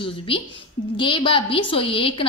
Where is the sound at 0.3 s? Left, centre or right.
Centre.